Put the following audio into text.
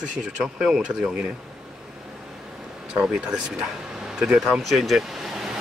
출신이 좋죠. 허용 오차도 0이네요. 작업이 다 됐습니다. 드디어 다음 주에 이제.